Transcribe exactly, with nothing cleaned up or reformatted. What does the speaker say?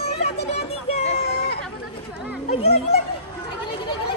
Satu, dua, tiga. Lagi, lagi, lagi. Lagi, lagi, lagi.